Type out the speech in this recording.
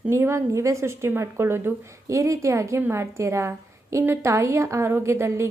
ನೀವಾಗ ನೀವೇ ಸೃಷ್ಟಿ ಮಾಡ್ಕೊಳ್ಳೋದು, ಈ ರೀತಿಯಾಗಿ ಮಾಡ್ತೀರಾ. ಇನ್ನು ತಾಯಿಯ ಆರೋಗ್ಯದಲ್ಲಿ.